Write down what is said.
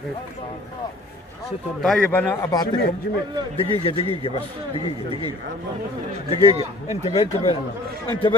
طيب أنا بعطيكم دقيقة دقيقة بس، دقيقة دقيقة دقيقة، انتبه انتبه انتبه.